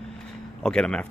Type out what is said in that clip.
I'll get them after.